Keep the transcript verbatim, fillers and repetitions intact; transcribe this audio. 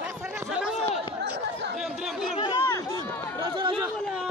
دریم دریم دریم دریم. راځه راځه.